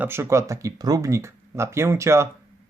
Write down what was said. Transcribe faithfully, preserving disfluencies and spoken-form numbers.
Na przykład taki próbnik napięcia.